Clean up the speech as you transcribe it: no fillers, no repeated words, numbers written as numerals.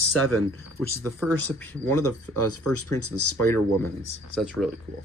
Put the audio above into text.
7, which is the first one of the first prints of the Spider-Woman's. So that's really cool.